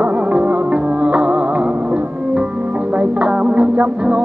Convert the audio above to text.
ដៃស្ដាំចាប់ស្ន